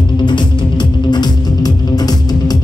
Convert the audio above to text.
(no speech)